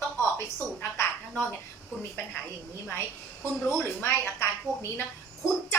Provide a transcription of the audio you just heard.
ต้องออกไปสูดอากาศข้างนอกเนี่ย คุณมีปัญหาอย่างนี้ไหม คุณรู้หรือไม่อาการพวกนี้นะ คุณจะ